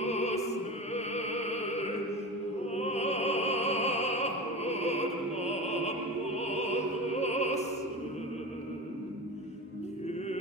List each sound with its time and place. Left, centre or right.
0.0 s opera: left